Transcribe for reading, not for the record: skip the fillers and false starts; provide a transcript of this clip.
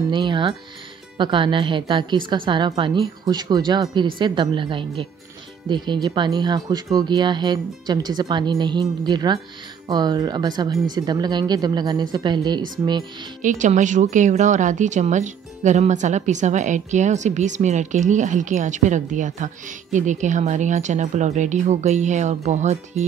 हमने यहाँ पकाना है ताकि इसका सारा पानी खुश्क हो जाए और फिर इसे दम लगाएंगे। देखें ये पानी यहाँ खुश्क हो गया है, चमचे से पानी नहीं गिर रहा। और अब बस अब हम इसे दम लगाएंगे। दम लगाने से पहले इसमें 1 चम्मच रू केवड़ा और आधी चम्मच गरम मसाला पिसा हुआ ऐड किया है। उसे 20 मिनट के लिए हल्की आंच पे रख दिया था। ये देखें हमारे यहाँ चना पुलाव रेडी हो गई है और बहुत ही।